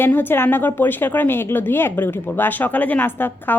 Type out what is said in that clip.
দেন হচ্ছে রান্নাঘর পরিষ্কার করে আমি এগুলো ধুয়ে একবারে উঠে পড়বো। আর সকালে যে নাস্তা খাওয়া।